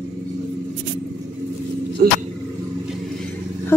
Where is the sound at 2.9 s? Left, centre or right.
Centre.